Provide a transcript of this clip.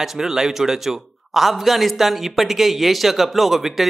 Match మీరు live చూడొచ్చు. ఆఫ్ఘనిస్తాన్ ఇప్పటికే ఏషియా కప్లో ఒక విక్టరీ